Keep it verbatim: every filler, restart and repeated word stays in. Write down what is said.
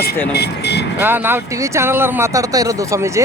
ನಮಸ್ತೆ ನಮಸ್ತೆ. ನಾವು T V channel ಅವ್ರು ಮಾತಾಡ್ತಾ ಇರೋದು ಸ್ವಾಮೀಜಿ.